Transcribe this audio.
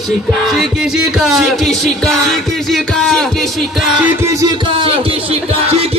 Shika. Shiki shika. Shiki shika. Shiki shika. Shiki shika. Shiki shika. Shiki.